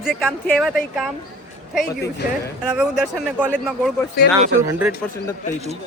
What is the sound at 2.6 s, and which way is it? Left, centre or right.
Speech, centre.